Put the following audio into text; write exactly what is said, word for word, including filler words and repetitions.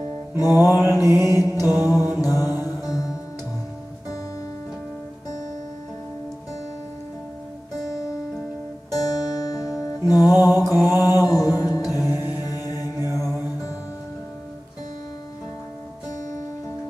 멀리 떠났던 너가 올 때면.